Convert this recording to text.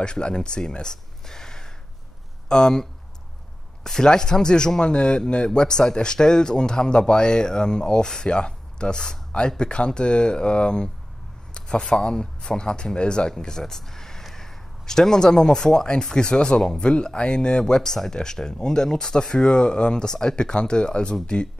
Beispiel einem CMS. Vielleicht haben Sie ja schon mal eine Website erstellt und haben dabei auf das altbekannte Verfahren von HTML-Seiten gesetzt. Stellen wir uns einfach mal vor, ein Friseursalon will eine Website erstellen und er nutzt dafür das altbekannte, also die